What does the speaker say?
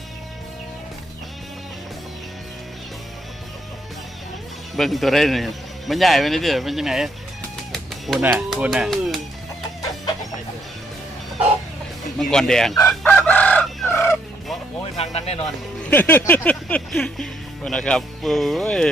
เบิ่งตัวได้นี่มันใหญ่ไปนี่เด้อมันจังไหน พูนน่ะพูนน่ะ มังกรแดง หัวไม่พังดังแน่นอน พูนนะครับโอ้ย